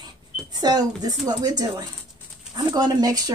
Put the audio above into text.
So this is what we're doing. I'm going to make sure.